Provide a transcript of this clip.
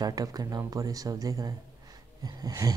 Startup के नाम पर ये सब देख रहे हैं।